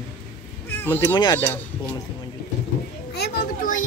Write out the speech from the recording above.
Mentimunnya ada, oh, mentimun juga. Ayo kalau.